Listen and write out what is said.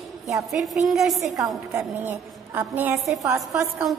या फिर फिंगर से काउंट करनी है। आपने ऐसे fast fast count.